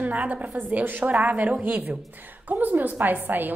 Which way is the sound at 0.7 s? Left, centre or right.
Right.